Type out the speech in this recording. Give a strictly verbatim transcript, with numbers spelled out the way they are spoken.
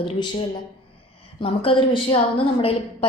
അതൊരു വിഷയമല്ല. നമുക്കതൊരു വിഷയമാവുന്നത് നമ്മുടെ കയ്യിൽ.